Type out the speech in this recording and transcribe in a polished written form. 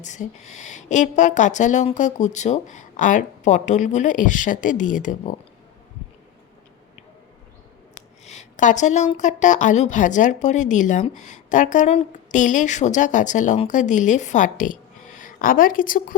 এরপর কাঁচা লঙ্কা কুচো আর পটলগুলো এর সাথে দিয়ে দেব। কাঁচা লঙ্কাটা আলু ভাজার পরে দিলাম, তার কারণ তেলে সোজা কাঁচা লঙ্কা দিলে ফাটে। আবার কিছুক্ষণ।